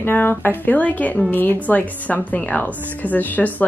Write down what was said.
Now, I feel like it needs like something else because it's just